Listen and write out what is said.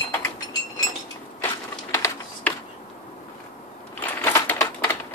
Stupid.